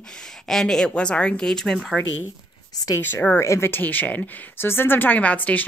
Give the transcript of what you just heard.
And it was our engagement party station or invitation. So since I'm talking about stationery,